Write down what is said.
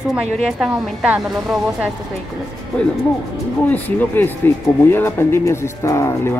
Su mayoría están aumentando los robos a estos vehículos. Bueno, no es sino que como ya la pandemia se está levantando.